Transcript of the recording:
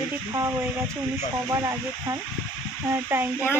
খাওয়া হয়ে গেছে, উনি সবার আগে খান। টাইম।